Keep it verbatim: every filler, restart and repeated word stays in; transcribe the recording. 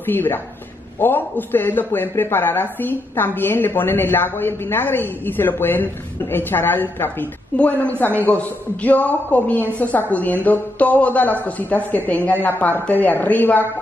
Fibra. O ustedes lo pueden preparar así también, le ponen el agua y el vinagre y, y se lo pueden echar al trapito. Bueno, mis amigos, yo comienzo sacudiendo todas las cositas que tenga en la parte de arriba.